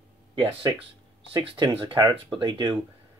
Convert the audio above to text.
Yeah, six tins of carrots, but they do.